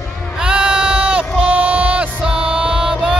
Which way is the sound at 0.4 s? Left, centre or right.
Centre.